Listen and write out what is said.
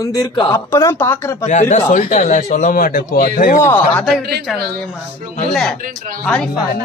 இருக்கா? அப்பதான் பாக்குற. அதான் சொல்லிட்டேன்ல, சொல்ல மாட்டேன் போ. அதான். ஓ, அதான் யூடியூப் சேனல் நேமா? இல்ல ஆரிஃபா.